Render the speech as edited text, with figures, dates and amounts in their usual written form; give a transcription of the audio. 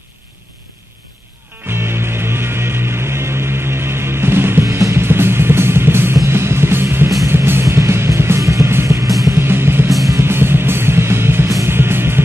(no speech)